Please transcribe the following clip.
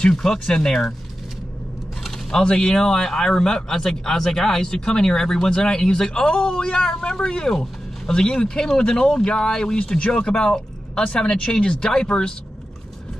Two cooks in there. I was like, you know, I remember, I was like, I used to come in here every Wednesday night. And he was like, oh yeah, I remember you. I was like, yeah, we came in with an old guy. We used to joke about us having to change his diapers.